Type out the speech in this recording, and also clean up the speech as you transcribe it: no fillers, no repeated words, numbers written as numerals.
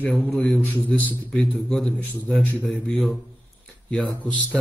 Umro je u 65. godini, što znači da je bio jako star.